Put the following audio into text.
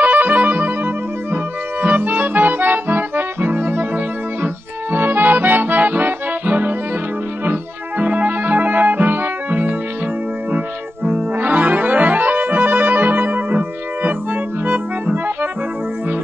(no speech)